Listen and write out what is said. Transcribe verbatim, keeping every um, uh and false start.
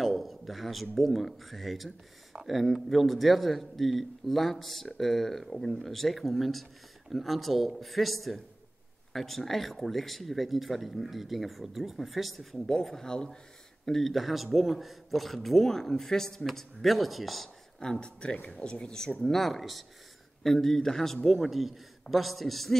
De Hazebomme geheten. En Willem de Derde die laat uh, op een zeker moment een aantal vesten uit zijn eigen collectie, je weet niet waar die, die dingen voor droeg, maar vesten van boven halen. En die, de Hazebomme wordt gedwongen een vest met belletjes aan te trekken, alsof het een soort nar is. En die, de Hazebomme die barst in snik.